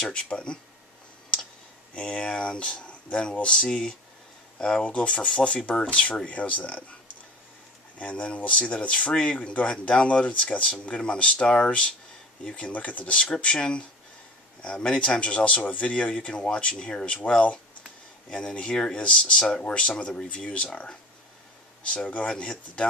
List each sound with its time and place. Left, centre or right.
0.0 s speech: centre
2.0 s speech: left
4.8 s speech: left
8.0 s speech: left
18.3 s speech: left
19.6 s speech: left